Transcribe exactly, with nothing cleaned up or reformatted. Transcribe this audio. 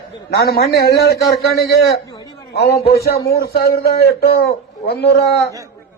ನಾನು ಮೊನ್ನೆ ಹಳ್ಳ್ಯಾಳ ಕಾರ್ಖಾನೆಗೆ ಅವ ಬಹುಶಃ ಮೂರ್ ಸಾವಿರದ ಎಷ್ಟೋ ಒಂದೂರ.